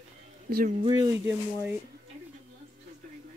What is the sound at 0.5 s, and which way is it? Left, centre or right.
Speech, right.